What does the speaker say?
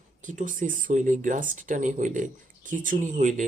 Ketosis হইলে, গ্রাস tetany হইলে, খিঁচুনি হইলে।